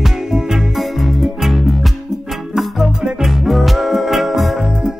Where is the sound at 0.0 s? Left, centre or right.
Centre.